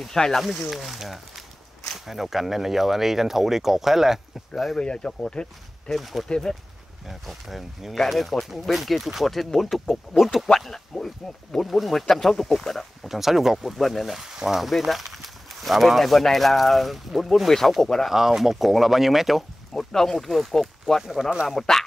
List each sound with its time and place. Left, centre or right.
0.3 s speech: centre
4.7 s speech: left
5.9 s speech: centre
6.2 s speech: left
7.1 s speech: centre
11.9 s speech: centre
13.0 s speech: centre
14.2 s speech: centre
14.9 s speech: centre
17.5 s speech: centre
18.1 s speech: centre
19.7 s speech: centre
20.2 s speech: centre